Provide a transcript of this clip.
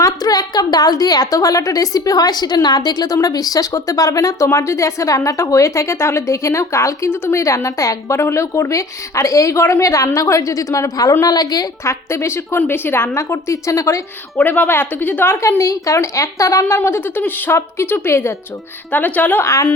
মাত্র এক কাপ ডাল দিয়ে এত ভালো একটা রেসিপি হয়, সেটা না দেখলে তোমরা বিশ্বাস করতে পারবে না। তোমার যদি আজকে রান্নাটা হয়ে থাকে তাহলে দেখে নাও, কাল কিন্তু তুমি এই রান্নাটা একবার হলেও করবে। আর এই গরমে রান্নাঘরে যদি তোমার ভালো না লাগে থাকতে, বেশিক্ষণ বেশি রান্না করতে ইচ্ছা না করে, ওরে বাবা এত কিছু দরকার নেই, কারণ একটা রান্নার মধ্যে তো তুমি সব কিছু পেয়ে যাচ্ছ। তাহলে চলো আর।